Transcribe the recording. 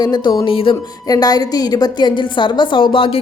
എന്ന് തോന്നിയതും 2025 സർവ്വ സൗഭാഗ്യ.